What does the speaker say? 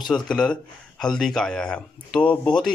खूबसूरत कलर हल्दी का आया है। तो बहुत ही।